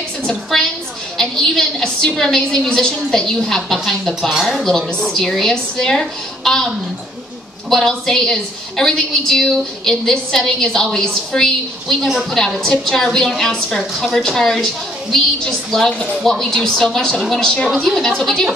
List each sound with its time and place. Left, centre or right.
0.3 s a woman's voice: centre
7.7 s a woman's voice: centre